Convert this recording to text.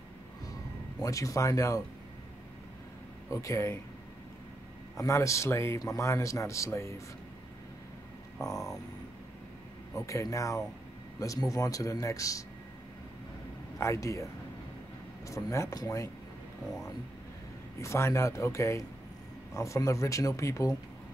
Once you find out, okay, I'm not a slave, my mind is not a slave. Okay, now let's move on to the next idea. From that point on, you find out, okay, I'm from the original people.